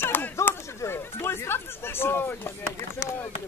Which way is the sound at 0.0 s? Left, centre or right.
Left.